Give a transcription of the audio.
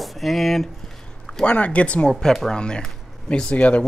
And why not get some more pepper on there? Mix it together.